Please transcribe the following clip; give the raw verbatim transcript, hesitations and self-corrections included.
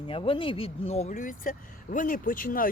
Вони відновлюються, вони починають.